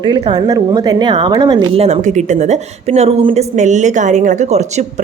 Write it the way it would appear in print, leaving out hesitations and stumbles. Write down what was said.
കാണുന്ന റൂം തന്നെ ആവണമെന്നില്ല നമുക്ക് കിട്ടുന്നത്. പിന്നെ റൂമിന്റെ സ്മെല്ല് കാര്യങ്ങളൊക്കെ കുറച്ച്.